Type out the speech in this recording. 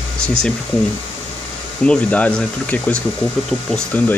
Assim, sempre com novidades, né? Tudo que é coisa que eu compro eu tô postando aí.